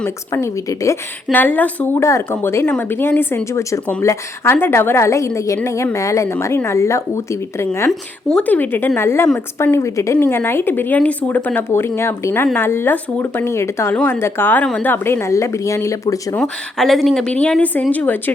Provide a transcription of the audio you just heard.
Mix பண்ணி விட்டுட்டு நல்லா சூடாக இருக்கும் போதே நம்ம பிரியாணி செஞ்சு வச்சுருக்கோம்ல, அந்த டவரால் இந்த எண்ணெயை மேலே இந்த மாதிரி நல்லா ஊற்றி விட்டுருங்க. ஊற்றி விட்டுட்டு நல்லா மிக்ஸ் பண்ணி விட்டுட்டு நீங்கள் நைட்டு பிரியாணி சூடு பண்ண போகிறீங்க அப்படின்னா நல்லா சூடு பண்ணி எடுத்தாலும் அந்த காரம் வந்து அப்படியே நல்லா பிரியாணியில் பிடிச்சிரும். அல்லது நீங்கள் பிரியாணி செஞ்சு வச்சுட்டு